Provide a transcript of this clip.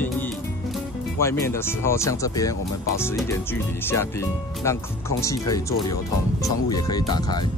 建议外面的时候，像这边我们保持一点距离下钉，让空气可以做流通，窗户也可以打开。